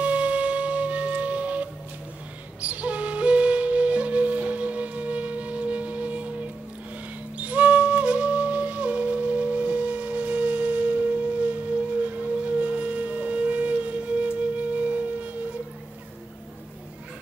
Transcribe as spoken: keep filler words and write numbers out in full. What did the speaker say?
(no speech)